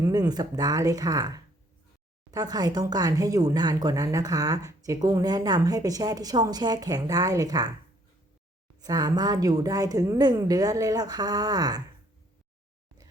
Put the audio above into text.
1 สัปดาห์เลยค่ะ ถ้าใครต้องการให้อยู่นานกว่านั้นนะคะ เจ๊กุ้งแนะนำให้ไปแช่ที่ช่องแช่แข็งได้เลยค่ะ สามารถอยู่ได้ถึง 1 เดือนเลยล่ะค่ะ